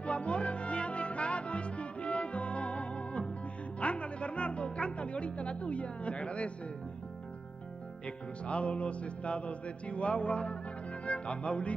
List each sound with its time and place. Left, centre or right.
0.0 s music: left
8.5 s music: left
11.1 s speech: left